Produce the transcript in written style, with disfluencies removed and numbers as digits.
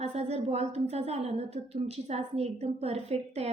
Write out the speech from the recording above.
असा जर बॉल तुमचा झाला ना तर तुमची चासणी एकदम परफेक्ट तयार.